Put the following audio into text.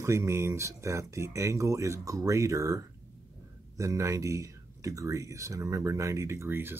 Means that the angle is greater than 90 degrees. And remember, 90 degrees is